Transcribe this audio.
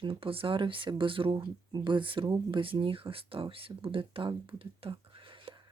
Позарився, без рук, без ніг остався. Буде так, буде так.